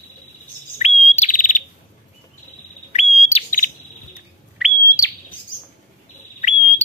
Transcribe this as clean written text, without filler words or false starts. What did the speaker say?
(no speech)